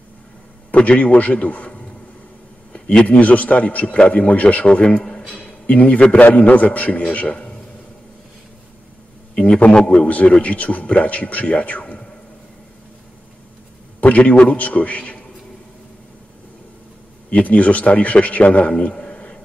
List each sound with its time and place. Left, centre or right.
0.7 s a man's voice: left
2.7 s a sound: left
3.2 s a man's voice: left
9.3 s a man's voice: left
14.0 s a man's voice: left
17.3 s a man's voice: left
18.9 s a sound: left